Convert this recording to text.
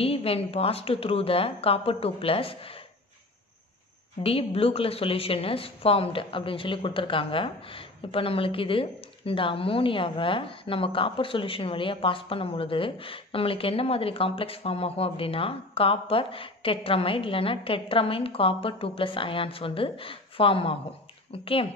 When passed through the copper 2 plus deep blue colour solution is formed அப்படின்னு சொல்லி கொடுத்துருக்காங்க. இப்போ நம்மளுக்கு இது இந்த அமோனியாவை நம்ம காப்பர் சொல்யூஷன் வழியாக பாஸ் பண்ணும் பொழுது நம்மளுக்கு என்ன மாதிரி காம்ப்ளெக்ஸ் ஃபார்ம் ஆகும் அப்படின்னா காப்பர் டெட்ரமைட் இல்லைன்னா tetramine copper 2 plus ions வந்து ஃபார்ம் ஆகும். ஓகே.